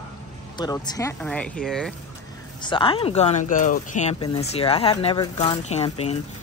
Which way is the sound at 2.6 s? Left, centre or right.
Centre.